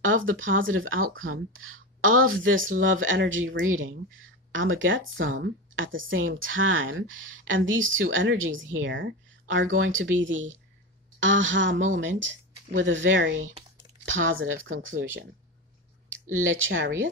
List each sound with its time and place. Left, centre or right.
0.0 s a woman's voice: right
16.3 s a woman's voice: right